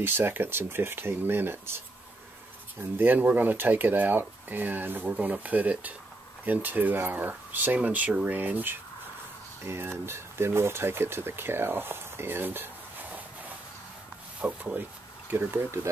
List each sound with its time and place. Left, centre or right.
0.0 s speech: right
2.8 s speech: right
5.1 s speech: right
9.7 s speech: right
14.4 s speech: right